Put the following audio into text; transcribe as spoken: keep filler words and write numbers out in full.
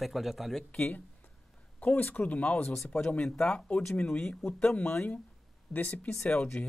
Tecla de atalho é Q. Com o scroll do mouse você pode aumentar ou diminuir o tamanho desse pincel de